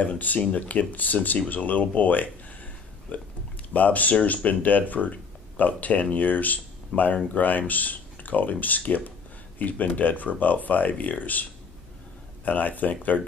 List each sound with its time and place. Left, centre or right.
0.0 s speech: left
12.4 s speech: left